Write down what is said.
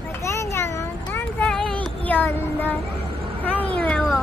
我跟你讲哦，刚才有人他以为我。